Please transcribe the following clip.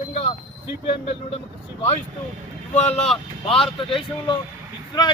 CPML new democracy భావిస్తూ ఇవాళ భారతదేశంలో ఇజ్రాయెల్.